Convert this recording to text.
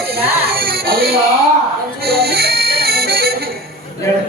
ಅಲ್ಲ. ಒಂಚೂರು.